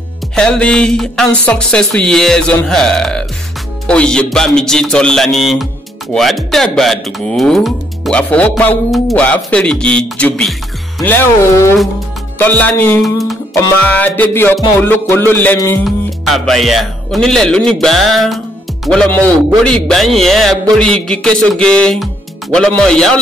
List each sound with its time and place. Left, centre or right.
0.4 s speech: centre
11.0 s music: centre
15.8 s speech: centre